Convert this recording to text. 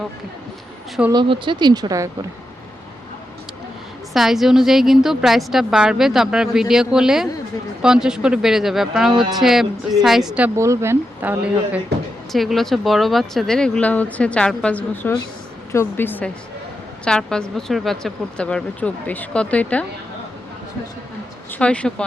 ওকে, 16 হচ্ছে 300 টাকা করে। সাইজ অনুযায়ী কিন্তু প্রাইসটা বাড়বে, তো আপনারা ভিডিও কলে 50 করে বেড়ে যাবে। আপনারা হচ্ছে সাইজটা বলবেন তাহলেই হবে। এগুলো হচ্ছে বড় বাচ্চাদের, এগুলো হচ্ছে 4-5 বছর, 24 সাইজ, 4-5 বছরের বাচ্চা পড়তে পারবে, 24। কত এটা? 650।